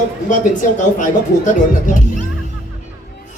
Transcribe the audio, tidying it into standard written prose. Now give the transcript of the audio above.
ว่าเป็นเซี่ยวเกาฝ่ายมาผูกกระโดดนะตัว